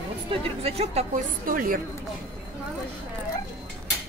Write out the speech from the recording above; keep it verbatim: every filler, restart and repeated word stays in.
Вот стоит рюкзачок такой сто лир.